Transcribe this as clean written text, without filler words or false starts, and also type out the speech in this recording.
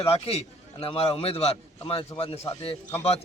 રાખી અને અમારા ઉમેદવાર તમામ સમાજની સાથે ખંભાત.